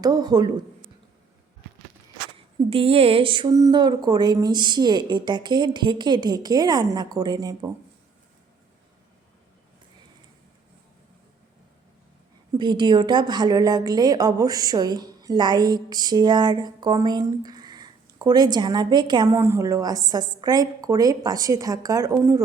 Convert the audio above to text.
হলুদ দিয়ে সুন্দর করে মিশিয়ে এটাকে ঢেকে ঢেকে রান্না করে নেব। ভিডিওটা ভালো লাগলে অবশ্যই like, share, comment করে জানাবে কেমন হলো, আর সাবস্ক্রাইব করে পাশে থাকার অনুরোধ।